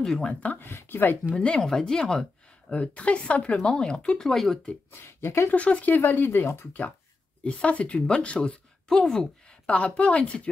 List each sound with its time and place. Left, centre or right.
0.0 s speech: centre
0.3 s a woman's voice: left
0.6 s speech: left
1.3 s speech: centre
2.7 s a woman's voice: left; by 4.6 s centre
4.9 s speech: left
5.5 s speech: left
7.4 s speech: centre
9.7 s a woman's voice: left